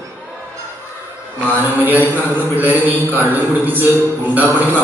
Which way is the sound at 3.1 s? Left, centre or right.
Right.